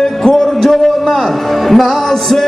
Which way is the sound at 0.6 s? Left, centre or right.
Centre.